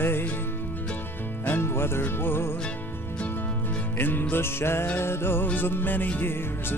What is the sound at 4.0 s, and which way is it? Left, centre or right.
Music, left.